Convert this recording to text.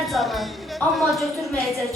Canı, amma götürməyəcək.